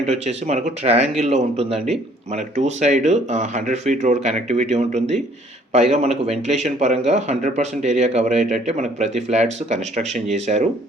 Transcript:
వచ్చేసి మనకు ట్రయాంగిల్లో ఉంటుందండి. మనకు two side 100 feet road connectivity ఉంటుంది. పైగా మనకు వెంటిలేషన్ పరంగా 100% ఏరియా కవర్ అయ్యేటట్టే మనకు ప్రతి ఫ్లాట్స్ కన్స్ట్రక్షన్ చేశారు.